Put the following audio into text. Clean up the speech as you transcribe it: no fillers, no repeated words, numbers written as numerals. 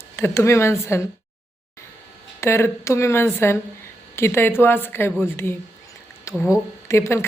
तर तुम्ही म्हणसान की ताई, तू असं काय बोलती? तो हो, ते पण.